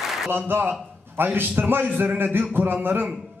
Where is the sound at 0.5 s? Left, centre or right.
Right.